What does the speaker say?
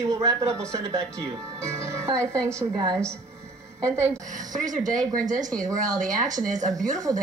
We'll wrap it up. We'll send it back to you. All right, thanks, you guys. And thank producer Dave Grendzynski is where all the action is. A beautiful day.